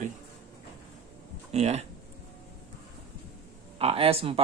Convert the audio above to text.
Ini ya. AS4.